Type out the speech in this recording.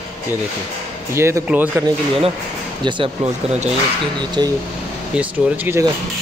ये देखिए, ये तो क्लोज़ करने के लिए ना, जैसे आप क्लोज़ करना चाहिए इसके लिए चाहिए। ये स्टोरेज की जगह।